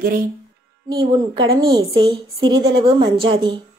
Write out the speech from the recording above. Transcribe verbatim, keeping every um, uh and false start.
நீ உன் கடமையை செய், சிறிதளவு மஞ்சாதே.